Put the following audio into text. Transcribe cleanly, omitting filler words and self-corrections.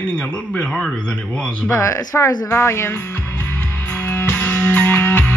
A little bit harder than it was about. But as far as the volume.